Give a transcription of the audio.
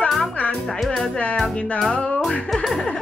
三眼仔喎有隻，我見到。